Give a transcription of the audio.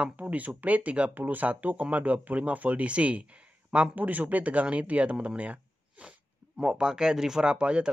Mampu disuplai 31,25 volt DC. Mampu disuplai tegangan itu ya teman-teman ya. Mau pakai driver apa aja.